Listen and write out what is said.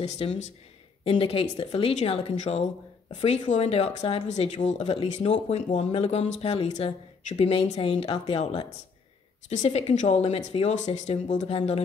Systems indicates that for Legionella control, a free chlorine dioxide residual of at least 0.1 milligrams per litre should be maintained at the outlets. Specific control limits for your system will depend on a